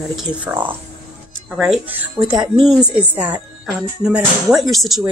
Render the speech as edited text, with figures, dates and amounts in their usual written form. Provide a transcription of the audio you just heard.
Medicaid for All. All right? What that means is that no matter what your situation,